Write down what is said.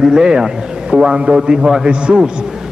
Galilea, cuando dijo a Jesús: